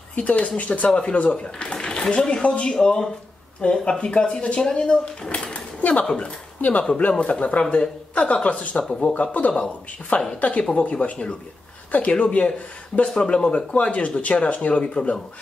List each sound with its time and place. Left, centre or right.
0.1 s speech: left
1.7 s speech: left
5.5 s a sound: left
6.2 s speech: left